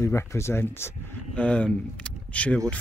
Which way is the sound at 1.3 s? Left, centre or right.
Left.